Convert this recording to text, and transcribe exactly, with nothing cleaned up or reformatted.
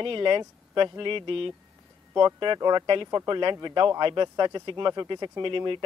Any lens, especially the portrait or a telephoto lens without I B S, such as Sigma fifty-six millimeter.